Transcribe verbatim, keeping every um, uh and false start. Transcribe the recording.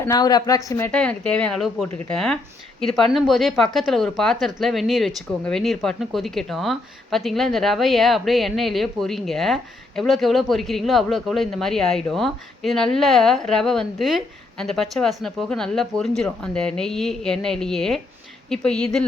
நான் ஒரு அப்ராக்சிமேட்டாக எனக்கு தேவையான அளவு போட்டுக்கிட்டேன். இது பண்ணும்போதே பக்கத்தில் ஒரு பாத்திரத்தில் வெந்நீர் வச்சுக்கோங்க. வெந்நீர் பாட்டுன்னு கொதிக்கட்டும். பார்த்திங்களா, இந்த ரவையை அப்படியே எண்ணெயிலேயே பொரிங்க. எவ்வளோக்கு எவ்வளோ பொரிக்கிறீங்களோ அவ்வளோக்கு எவ்வளோ இந்த மாதிரி ஆகிடும். இது நல்லா ரவை வந்து அந்த பச்சை வாசனை போக நல்லா பொரிஞ்சிரும் அந்த நெய் எண்ணெயிலேயே. இப்போ இதில்.